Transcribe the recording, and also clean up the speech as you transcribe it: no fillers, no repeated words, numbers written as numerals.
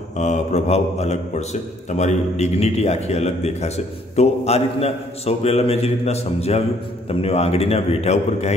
પ્રભાવ અલગ પડશે, તમારી ડિગ્નિટી આખી અલગ દેખાશે. તો આ રીતના સૌ પહેલાં મેં જે રીતના સમજાવ્યું તમને, આંગળીના વેઢા ઉપર.